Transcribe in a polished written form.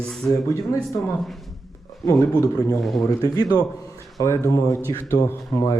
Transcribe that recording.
З будівництвом, ну, не буду про нього говорити в відео, але я думаю, ті, хто має.